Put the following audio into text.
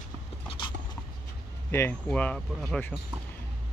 Bien, jugada por Arroyo.